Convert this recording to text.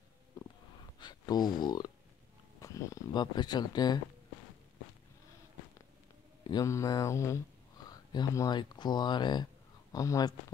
तो वापस चलते हैं। ये मैं हूँ, ये हमारी कार है और हमारे।